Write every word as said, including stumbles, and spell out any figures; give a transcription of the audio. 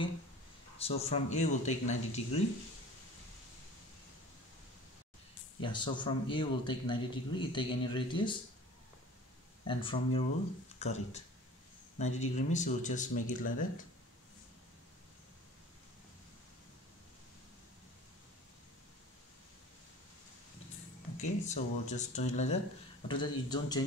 So from A we'll take ninety degree. Yeah, so from A we'll take ninety degree, you take any radius, and from here we'll cut it. ninety degree means you will just make it like that. Okay, so we'll just do it like that. After that, you don't change.